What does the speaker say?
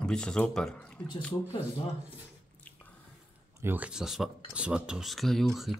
Biće super. Biće super, da. Juhica svatovska juhica.